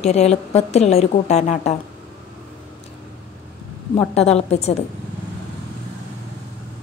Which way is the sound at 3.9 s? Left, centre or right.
Left.